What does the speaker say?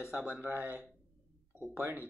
ऐसा बन रहा है ऊपर।